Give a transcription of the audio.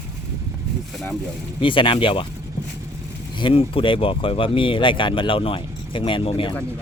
มีสนามเดียว มีสนามเดียวบ่ เห็นผู้ใดบอกข่อยว่ามีรายการบ้านเราหน่อยจักแมนบ่แมน